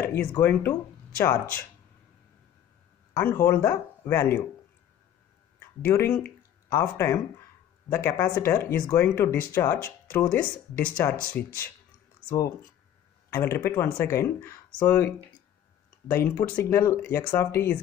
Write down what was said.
Is going to charge and hold the value. During off time, the capacitor is going to discharge through this discharge switch. So I will repeat once again. So the input signal x of t is